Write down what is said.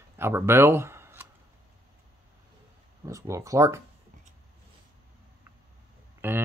Albert Belle. There's Will Clark.